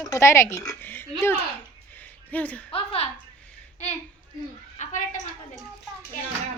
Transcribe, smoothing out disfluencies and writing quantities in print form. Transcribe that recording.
কোথায় রাখি? আফার একটা মাথা দেন।